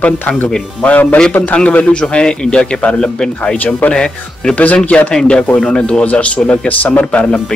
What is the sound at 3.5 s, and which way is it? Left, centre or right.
Speech, left.